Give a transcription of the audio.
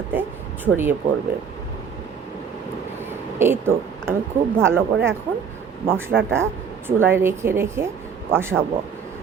ছড়িয়ে পড়বে। এই তো আমি খুব ভালো করে এখন মশলাটা চুলায় রেখে রেখে কষাবো।